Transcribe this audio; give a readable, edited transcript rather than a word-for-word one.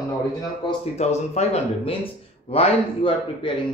On the original cost 3500, means while you are preparing